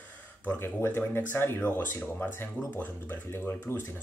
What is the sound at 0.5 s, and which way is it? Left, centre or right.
Speech, left.